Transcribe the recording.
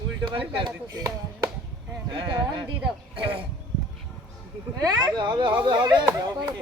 উল্টো পাল্টা দিচ্ছে। হ্যাঁ, দিয়ে দাও, এখন দিয়ে দাও। হবে হবে হবে হবে।